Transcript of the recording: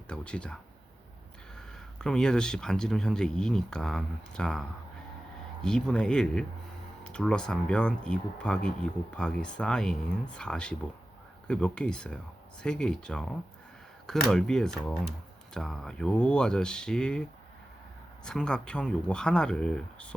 있다고 치자. 그럼 이 아저씨 반지름 현재 2니까 자, 2분의 1 둘러싼 변 2 곱하기 2 곱하기 사인 45. 그게 몇 개 있어요? 3개 있죠. 그 넓이에서 자, 요 아저씨 삼각형 요거 하나를.